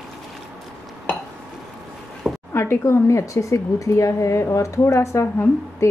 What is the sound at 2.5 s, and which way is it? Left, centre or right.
Speech, left.